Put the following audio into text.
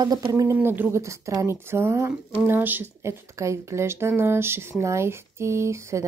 Да преминем на другата страница. Ето така изглежда на 16